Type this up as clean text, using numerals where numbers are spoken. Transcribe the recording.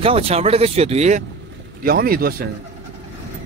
看我前面这个雪堆，2米多深。